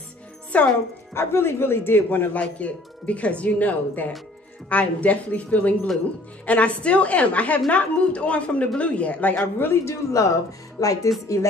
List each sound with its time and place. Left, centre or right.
0.5 s speech: left
1.1 s speech: left
9.7 s speech: left
10.8 s a woman's voice: left